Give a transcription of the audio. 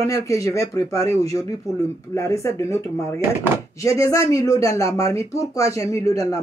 Que je vais préparer aujourd'hui pour la recette de notre mariage. J'ai déjà mis l'eau dans la marmite. Pourquoi j'ai mis l'eau dans la